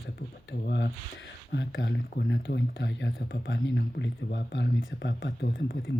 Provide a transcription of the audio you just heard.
sabbupaddavā. Mahākāruṇiko nātho hitāya sabbapāṇinaṃ pūretvā pāramī sabbā patto sambodhimuttamaṃ.